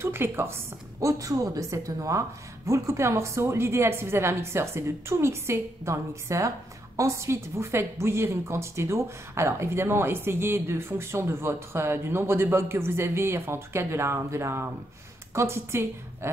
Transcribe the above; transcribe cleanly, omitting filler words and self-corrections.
Toute l'écorce autour de cette noix. Vous le coupez en morceaux. L'idéal, si vous avez un mixeur, c'est de tout mixer dans le mixeur. Ensuite, vous faites bouillir une quantité d'eau. Alors, évidemment, essayez de fonction de du nombre de bogues que vous avez, enfin, en tout cas de la quantité.